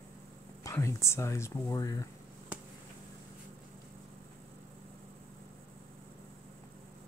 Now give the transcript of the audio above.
Pint-sized warrior.